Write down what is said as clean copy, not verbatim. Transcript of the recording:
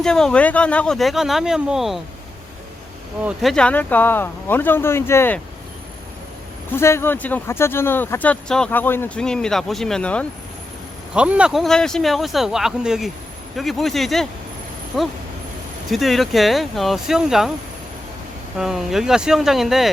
이제 뭐 외관하고 내관하면 뭐 되지 않을까. 어느 정도 이제 구색은 지금 갖춰져 가고 있는 중입니다. 보시면은 겁나 공사 열심히 하고 있어요. 와, 근데 여기 보이세요 이제? 어? 드디어 이렇게 수영장, 여기가 수영장인데.